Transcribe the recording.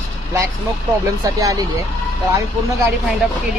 Black smoke प्रॉब्लेमसाठी आलेली आहे. तर आम्ही पूर्ण गाडी फाइंड आउट केली.